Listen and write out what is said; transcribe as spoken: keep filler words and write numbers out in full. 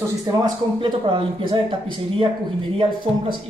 Sistema más completo para la limpieza de tapicería, cojinería, alfombras y